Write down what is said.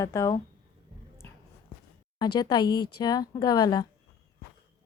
जात आहो माझ्या ताईच्या गावाला.